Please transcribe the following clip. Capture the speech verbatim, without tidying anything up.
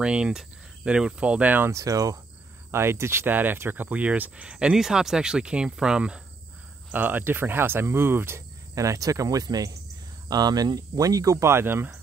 Rained, that it would fall down, so I ditched that after a couple years. And these hops actually came from uh, a different house. I moved and I took them with me. Um, and when you go buy them,